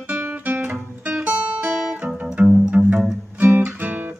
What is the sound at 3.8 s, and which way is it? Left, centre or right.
Music, right.